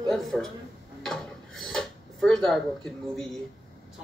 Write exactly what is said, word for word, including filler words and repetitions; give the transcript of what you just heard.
That's the first one. The first Diagram Kid movie.